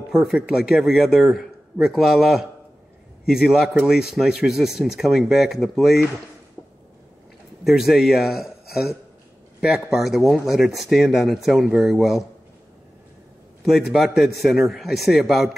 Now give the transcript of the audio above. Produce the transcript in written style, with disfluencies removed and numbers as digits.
Perfect like every other Rklala. Easy lock release, nice resistance coming back in the blade. There's a back bar that won't let it stand on its own very well. Blade's about dead center. I say about